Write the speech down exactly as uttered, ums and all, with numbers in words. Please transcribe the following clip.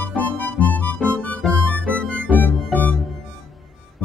(no speech)